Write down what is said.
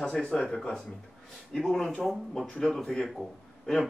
자세히 써야 될 것 같습니다. 이 부분은 좀 뭐 줄여도 되겠고, 왜냐면.